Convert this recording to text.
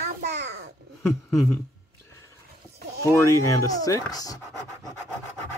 40 and a 6.